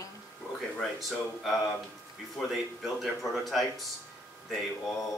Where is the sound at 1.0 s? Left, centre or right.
Centre.